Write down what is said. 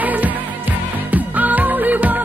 I only wanna.